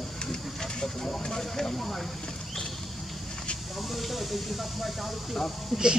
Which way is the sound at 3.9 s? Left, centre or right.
Centre.